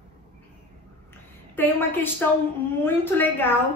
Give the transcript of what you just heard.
Tem uma questão muito legal.